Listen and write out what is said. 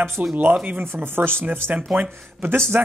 Absolutely love, even from a first sniff standpoint. But this is